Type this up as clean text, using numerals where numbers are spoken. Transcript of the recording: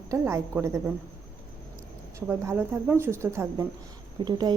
একটা লাইক করে দেবেন। সবাই ভালো থাকবেন, সুস্থ থাকবেন। ভিডিওটা।